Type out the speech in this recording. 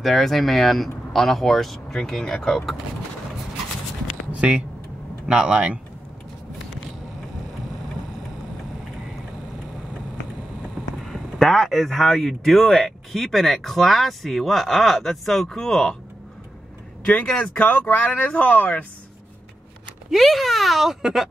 There is a man on a horse drinking a Coke. See? Not lying. That is how you do it. Keeping it classy. What up? That's so cool. Drinking his Coke, riding his horse. Yeehaw!